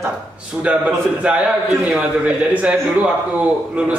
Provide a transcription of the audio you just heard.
Sudah saya gini Mas Rudi. Jadi saya dulu waktu lulus